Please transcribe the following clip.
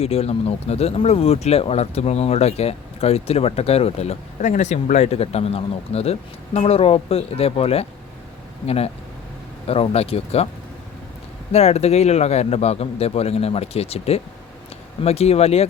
വീഡിയോയിൽ നമ്മൾ നോക്കുന്നത് നമ്മൾ വീട്ടിലെ വളർത്തുമൃഗങ്ങളുടെയൊക്കെ കഴുത്തിൽ വട്ടക്കയറ് കെട്ടുമല്ലോ, അതെങ്ങനെ സിമ്പിളായിട്ട് കെട്ടാമെന്നാണ് നോക്കുന്നത്. നമ്മൾ റോപ്പ് ഇതേപോലെ ഇങ്ങനെ റൗണ്ടാക്കി വെക്കുക. എന്നിട്ട് അടുത്ത കയ്യിലുള്ള കയറിന്റെ ഭാഗം ഇതേപോലെ ഇങ്ങനെ മടക്കി വെച്ചിട്ട് നമുക്ക് ഈ വലിയ